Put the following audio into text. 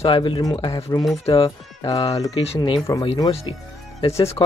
So I have removed the location name from my university. Let's just call.